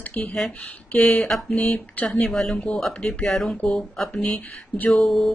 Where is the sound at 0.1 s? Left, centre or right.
Centre.